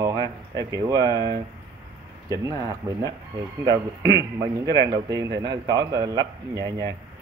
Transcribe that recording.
Hồ ha, theo kiểu chỉnh hạt mịn á, thì chúng ta mà những cái răng đầu tiên thì nó hơi khó, ta lắp nhẹ nhàng.